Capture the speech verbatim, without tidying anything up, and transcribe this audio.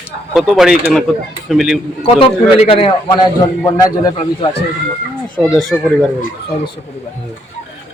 কত বাড়ি এখানে, কত ফ্যামিলি? কত ফ্যামিলি এখানে মানে জল, বন্যার জলে প্লাবিত আছে? সদস্য পরিবার বলতে। সদস্য পরিবার।